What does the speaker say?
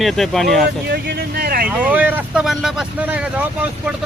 येतंय पाणी असं? नियोजनच नाही राहिले. अहो, हे रस्ता बांधल्यापासून नाही का, जेव्हा पाऊस पडतो.